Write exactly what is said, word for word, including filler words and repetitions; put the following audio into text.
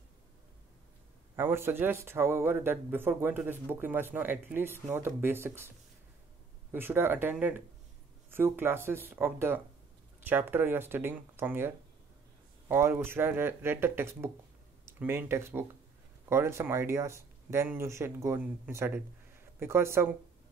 I would suggest, however, that before going to this book, you must know at least know the basics. You should have attended few classes of the chapter you are studying from here, or you should have re- read the textbook, main textbook, gotten some ideas, then you should go inside it. Because some